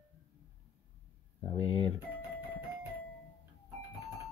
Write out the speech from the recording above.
A ver.